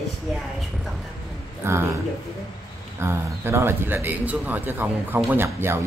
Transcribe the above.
Dài xuống toàn thân mình, giống như điện giật vậy đó. Cái đó là chỉ là điển xuống thôi chứ không có nhập vào.